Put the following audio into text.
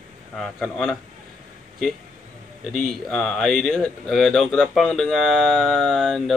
Akan on lah. Okey. Jadi air dia, daun ketapang dengan